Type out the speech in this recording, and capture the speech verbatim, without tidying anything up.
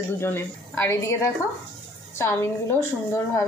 দুজনে। আর এদিকে দেখো চাউমিনগুলো সুন্দরভাবে।